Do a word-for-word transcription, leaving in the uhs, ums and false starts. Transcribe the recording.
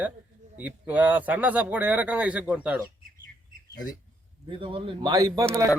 ఈ సన్న సప్ కూడా ఏ రకంగా ఇసుక కొంటాడు? అది మా ఇబ్బందులు.